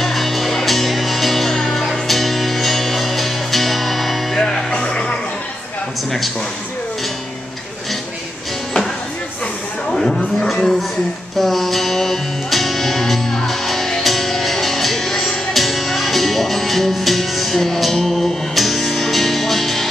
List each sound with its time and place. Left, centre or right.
0.0 s music: centre
4.4 s music: centre
9.8 s a sound: centre
11.3 s music: centre